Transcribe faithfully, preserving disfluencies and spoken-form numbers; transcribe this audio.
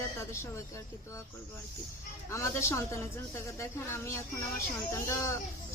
তাদের সবাইকে আর কি দোয়া করবো আর কি আমাদের সন্তানের জন্য। তাকে দেখেন, আমি এখন আমার সন্তানটা।